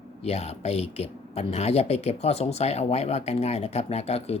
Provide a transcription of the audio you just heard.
อย่าไปเก็บปัญหาอย่าไปเก็บข้อสงสัยเอาไว้ว่ากันง่ายนะครับนะก็คือ